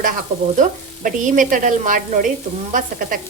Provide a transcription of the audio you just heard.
ಹಾಕೋಬಹುದು. ಬಟ್ ಈ ಮೆಥಡಲ್ಲಿ ಮಾಡಿ ನೋಡಿ, ತುಂಬ ಸಖತ್ತಾಗಿ.